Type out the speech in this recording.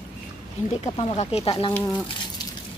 Hindi ka pa makakita ng